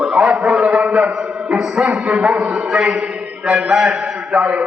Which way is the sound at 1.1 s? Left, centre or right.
Centre.